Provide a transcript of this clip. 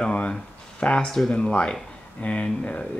On faster than light. And